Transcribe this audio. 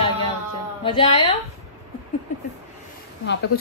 आ गया बच्चा, मजा आया। वहाँ पे कुछ।